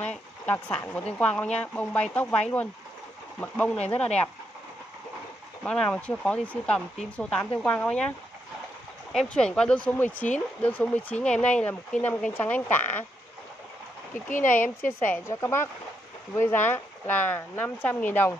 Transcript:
Đấy, đặc sản của Tuyên Quang các bác nhá, bông bay tóc váy luôn. Mặt bông này rất là đẹp. Bác nào mà chưa có thì sưu tầm tím số 8 Tuyên Quang các bác nhá. Em chuyển qua đơn số 19. Đơn số 19 ngày hôm nay là một cây năm cánh trắng anh cả. Cái cây này em chia sẻ cho các bác với giá là 500.000 đồng.